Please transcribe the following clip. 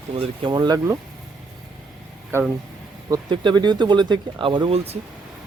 তোমাদের কেমন লাগলো। কারণ প্রত্যেকটা ভিডিওতে বলে থাকি, আবারও বলছি।